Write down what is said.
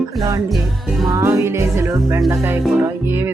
hello అండి, మా విలేజ్లో బెండకాయ కూర ఏ